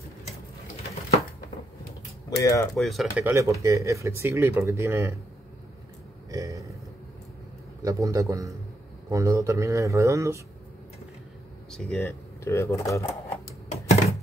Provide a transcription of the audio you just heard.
Voy a usar este cable porque es flexible y porque tiene la punta con los dos terminales redondos. Así que te voy a cortar.